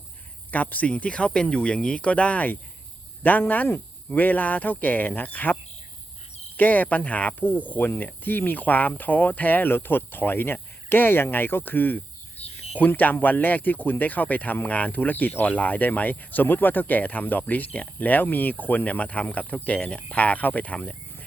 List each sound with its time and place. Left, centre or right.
0.5 s speech: left
6.6 s speech: left